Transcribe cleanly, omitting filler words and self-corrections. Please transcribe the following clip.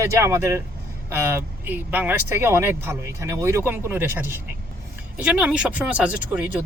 যে আমাদের এই বাংলাদেশ থেকে অনেক ভালো, এখানে ওই রকম কোনো রেশারেশি নেই। এই জন্য আমি সবসময় সাজেস্ট করি।